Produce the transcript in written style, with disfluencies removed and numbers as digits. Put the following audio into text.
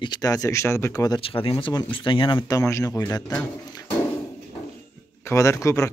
Ikkitasi, uchtasi bir kvadrat chiqadigan bo'lsa, buni ustidan yana bitta mana shunday qo'yiladi-da. Kvadrat ko'proq.